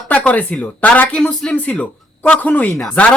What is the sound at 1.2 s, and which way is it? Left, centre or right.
Speech, centre.